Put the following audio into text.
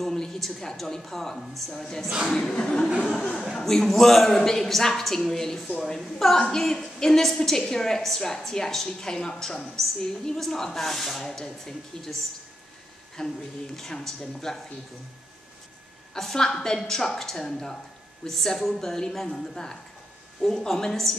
Normally he took out Dolly Parton, so I dare say we were a bit exacting really for him. But in this particular extract, he actually came up trumps. He was not a bad guy, I don't think. He just hadn't really encountered any black people. A flatbed truck turned up with several burly men on the back, all ominously